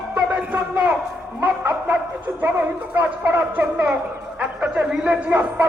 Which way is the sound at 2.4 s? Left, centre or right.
Right.